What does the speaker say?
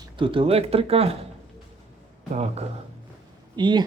Тут електрика. Так. І.